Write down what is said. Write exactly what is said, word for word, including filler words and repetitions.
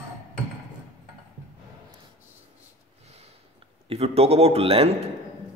If you talk about length,